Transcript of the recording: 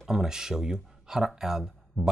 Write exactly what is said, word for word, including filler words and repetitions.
I'm gonna show you how to add.